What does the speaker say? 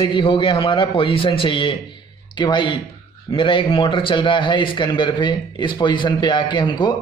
कि हो गया हमारा पोजीशन चाहिए कि भाई मेरा एक मोटर चल रहा है इस कन्वेयर पे, इस पोजीशन पे आके हमको